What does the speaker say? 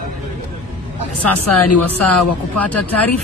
Sasa ni wasaa wa kupata taarifa.